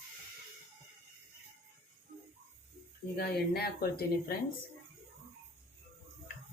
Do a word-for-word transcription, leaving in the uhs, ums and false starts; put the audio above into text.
ಈಗ ಎಣ್ಣೆ ಹಾಕ್ಕೊಳ್ತೀನಿ ಫ್ರೆಂಡ್ಸ್.